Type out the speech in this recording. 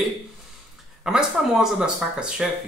A mais famosa das facas chef